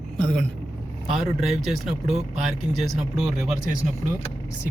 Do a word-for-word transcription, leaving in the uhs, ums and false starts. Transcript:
అదిగోండి, car drive చేసినప్పుడు, parking చేసినప్పుడు, రివర్స్ చేసినప్పుడు.